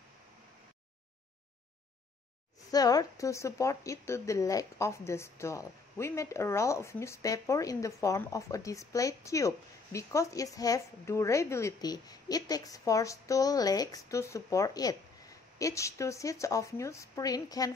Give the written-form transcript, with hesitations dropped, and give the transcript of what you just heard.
Third, to support it to the leg of the stool, we made a roll of newspaper in the form of a display tube. Because it has durability, it takes 4 stool legs to support it. Each 2 sheets of newsprint can